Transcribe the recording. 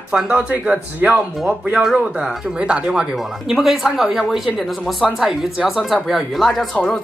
反倒这个只要馍不要肉的就没打电话给我了。你们可以参考一下我以前点的什么酸菜鱼，只要酸菜不要鱼；辣椒炒肉。